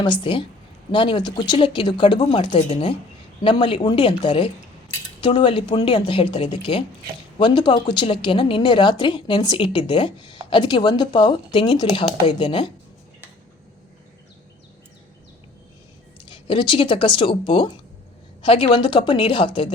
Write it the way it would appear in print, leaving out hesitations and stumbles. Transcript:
ನಮಸ್ತೆ, ನಾನಿವತ್ತು ಕುಚ್ಚಲಕ್ಕಿದು ಕಡುಬು ಮಾಡ್ತಾ ಇದ್ದೇನೆ. ನಮ್ಮಲ್ಲಿ ಉಂಡಿ ಅಂತಾರೆ, ತುಳುವಲ್ಲಿ ಪುಂಡಿ ಅಂತ ಹೇಳ್ತಾರೆ ಇದಕ್ಕೆ. ಒಂದು ಪಾವು ಕುಚ್ಚಲಕ್ಕಿಯನ್ನು ನಿನ್ನೆ ರಾತ್ರಿ ನೆನೆಸಿ ಇಟ್ಟಿದ್ದೆ. ಅದಕ್ಕೆ ಒಂದು ಪಾವು ತೆಂಗಿನ ತುರಿ ಹಾಕ್ತಾ ಇದ್ದೇನೆ. ರುಚಿಗೆ ತಕ್ಕಷ್ಟು ಉಪ್ಪು, ಹಾಗೆ 1 ಕಪ್ ನೀರು ಹಾಕ್ತಾ ಇದ್ದೇನೆ.